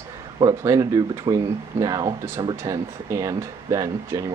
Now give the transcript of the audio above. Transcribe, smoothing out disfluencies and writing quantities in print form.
What I plan to do between now, December 10th, and then January